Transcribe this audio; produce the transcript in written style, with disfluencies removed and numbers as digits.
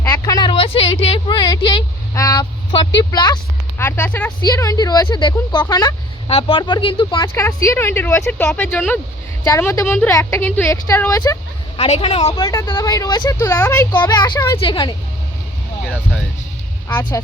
একখানা রয়েছে ATI pro, ATI 40 plus, আর তাছাড়া CA 20 রয়েছে। দেখুন কখানা, পরপর কিন্তু পাঁচখানা CA 20 রয়েছে টপের জন্য, যার মধ্যে বন্ধুরা একটা কিন্তু এক্সট্রা রয়েছে। আর এখানে অপারেটার দাদাভাই রয়েছে। তো দাদাভাই, কবে আসা হয়েছে এখানে? আচ্ছা।